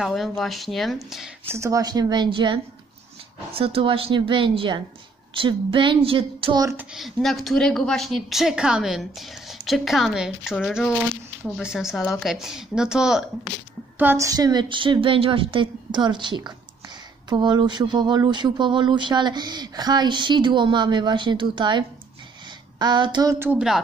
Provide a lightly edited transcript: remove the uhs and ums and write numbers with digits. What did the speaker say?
Właśnie. Co to właśnie będzie? Co to właśnie będzie? Czy będzie tort, na którego właśnie czekamy? Czekamy. Czururu. To bez sensu, ale okej. No to patrzymy, czy będzie właśnie tutaj torcik. Powolusiu, powolusiu, powolusiu, ale hajsidło mamy właśnie tutaj. A to tu brak.